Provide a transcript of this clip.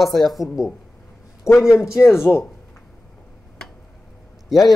Ya football kwenye mchezo, yani.